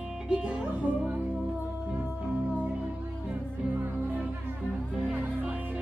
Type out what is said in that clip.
You gotta hold.